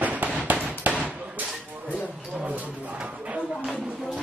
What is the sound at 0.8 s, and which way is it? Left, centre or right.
Basketball bounce, right.